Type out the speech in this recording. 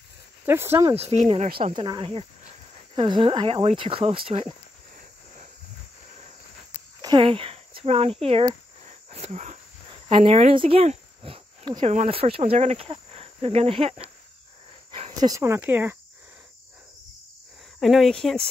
There's someone's feeding it or something around here. I got way too close to it. Okay, it's around here. And there it is again. Okay, one of the first ones they're gonna hit. This one up here. I know you can't see.